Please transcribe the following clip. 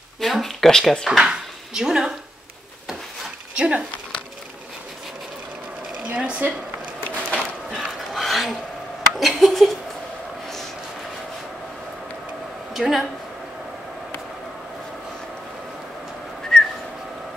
No? Gosh, Casper. Juno. Juno. Juno, sit. Oh, come on. Juno.